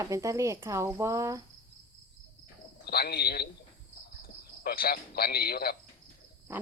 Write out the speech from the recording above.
เป็นตาเลขเขาบ่ ฝันดีอยู่ เบิกทรัพย์ฝันดีอยู่ครับ ฝัน